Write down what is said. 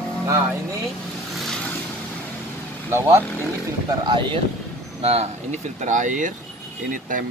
Nah, ini lewat, ini filter air. Nah, ini filter air, ini.